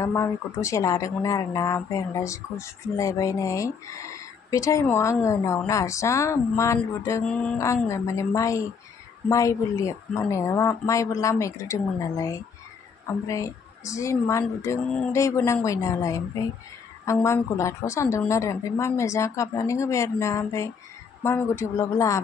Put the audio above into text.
मामिखौ दसे लादोंमोन आरोना। ओमफ्राय आं दा जिखौ सुफिनलायबाय नै। बे टाइमाव आङो उनाव ना जा मानलुदों आङो, माने माइबो मा होनो माइबो लामहैग्रोदोंमोन नालाय, ओमफ्राय जि मानलुदों, दैबो नांबाय नालाय। ओमफ्राय आं मामिखौ लाथ'वा सानदोंमोन आरो, ओमफ्राय मामिया जा गाबनानै होबाय आरोना। ओमफ्राय मामिखौ थेवब्लाबो लाबाय।